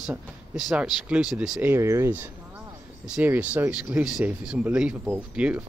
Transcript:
This is how exclusive this area is. Wow. This area is so exclusive, it's unbelievable, it's beautiful.